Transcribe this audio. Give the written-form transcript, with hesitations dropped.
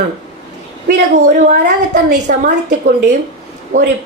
பிறகு ஒருவாறாக தன்னை சமாளித்துக் கொண்டு ஒரு